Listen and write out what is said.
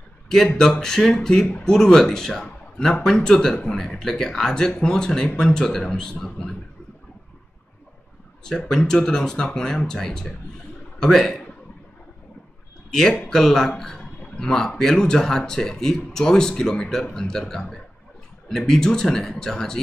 કે દક્ષિણથી પૂર્વ દિશાના 75 ખૂણે, એટલે કે આ જે ખૂણો છે ને એ 75 અંશના ખૂણે છે, 75 અંશના ખૂણે આમ જાય છે. હવે એક કલાકમાં પેલું જહાજ છે એ 24 કિલોમીટર અંતર કાપે અને બીજું છે ને જહાજ.